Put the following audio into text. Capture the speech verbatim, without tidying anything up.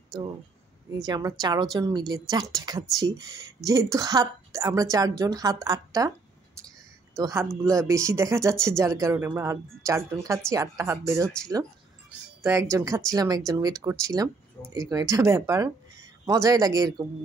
তো এই যে আমরা চারজন মিলে চারটা খাচ্ছি, যেহেতু হাত আমরা চারজন, হাত আটটা, তো হাতগুলো বেশি দেখা যাচ্ছে, যার কারণে আমরা চারজন খাচ্ছি, আটটা হাত বের হচ্ছিল। তো একজন খাচ্ছিলাম, একজন ওয়েট করছিলাম, এরকম একটা ব্যাপার। মজাই লাগে এরকম।